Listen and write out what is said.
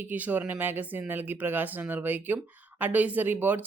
കിഷോറിന് magazine നൽകി പ്രകാശനം നിർവഹിക്കും. Advisory board.